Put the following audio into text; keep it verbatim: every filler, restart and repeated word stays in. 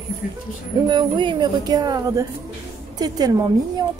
Mais oui, mais regarde. T'es tellement mignon.